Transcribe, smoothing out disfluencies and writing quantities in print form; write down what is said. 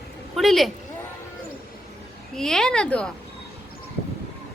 ಕುಡಿಲಿ. ಏನದು?